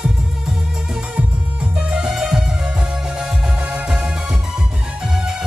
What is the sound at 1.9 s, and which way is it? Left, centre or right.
Music, centre.